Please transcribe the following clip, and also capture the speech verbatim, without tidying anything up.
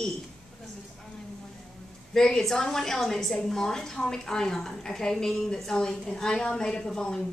E? Because it's only one element. Very good. It's only one element. It's a monatomic ion, okay, meaning that it's only an ion made up of only